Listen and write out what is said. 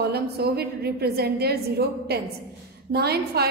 Column, so we represent their 0 tens. 9 5.